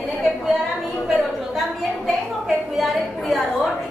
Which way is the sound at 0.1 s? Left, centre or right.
Centre.